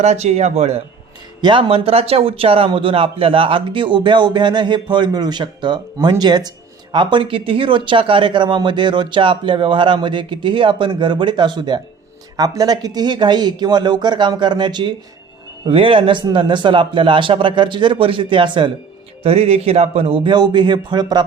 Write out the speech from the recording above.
मंत्राचे या बळ, या मंत्राच्या उच्चारामधून आपल्याला अगदी उभ्या उभ्यानं हे फळ मिळू शकतं. म्हणजेच आपण कितीही रोजच्या कार्यक्रमामध्ये, रोजच्या आपल्या व्यवहारामध्ये कितीही आपण गडबडीत असू द्या, आपल्याला कितीही घाई किंवा लवकर काम करण्याची वेळ नसल आपल्याला, अशा प्रकारची जरी परिस्थिती असेल तरी देखील आपण उभ्या उभी हे फळ प्राप्त.